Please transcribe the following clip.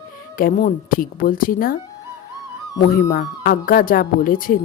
কেমন, ঠিক বলছি না? মহিমা, আজ্ঞা যা বলেছেন।